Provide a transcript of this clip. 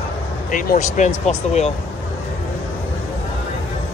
8 more spins plus the wheel.